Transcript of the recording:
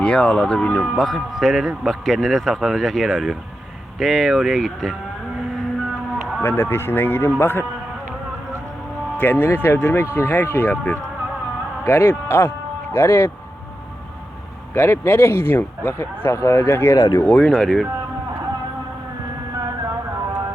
Niye ağladı bilmiyorum. Bakın seyredin. Bak kendine saklanacak yer arıyor. De oraya gitti. Ben de peşinden gideyim. Bakın. Kendini sevdirmek için her şey yapıyor. Garip al. Garip. Garip nereye gidiyorsun? Bakın saklanacak yer arıyor. Oyun arıyor.